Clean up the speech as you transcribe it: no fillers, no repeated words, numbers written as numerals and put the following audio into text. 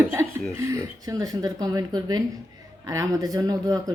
Sure. সুন্দর সুন্দর comment করবেন আর আমাদের জন্য দোয়া করবেন।